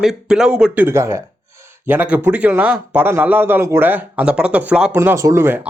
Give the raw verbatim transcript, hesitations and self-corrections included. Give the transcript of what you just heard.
பிளவுபட்டு இருக்காங்க. எனக்கு பிடிக்கலனா படம் நல்லா இருந்தாலும் கூட அந்த படத்தை ஃப்ளாப்னு தான் சொல்லுவேன்.